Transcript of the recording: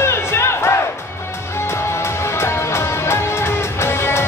贤。